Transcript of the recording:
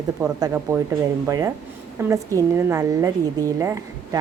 ഇത് പുറത്തൊക്കെ പോയിട്ട് വരുമ്പോൾ നമ്മുടെ സ്കിന്നിന് നല്ല രീതിയിൽ.